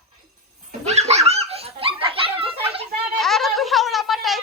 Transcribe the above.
आता तिथं कुठं घुसायची जागा आहे? अरे तू एवढा मोठा आहे.